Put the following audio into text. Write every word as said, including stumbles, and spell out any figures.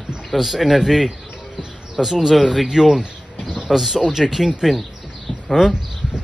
Das ist N R W. Das ist unsere Region. Das ist O J Kingpin. Hm?